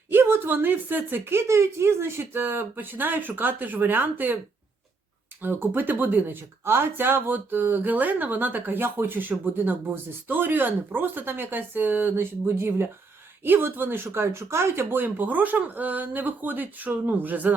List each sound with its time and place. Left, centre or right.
0.1 s speech: right
5.4 s speech: right